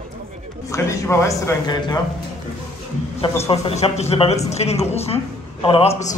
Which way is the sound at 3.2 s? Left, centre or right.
Centre.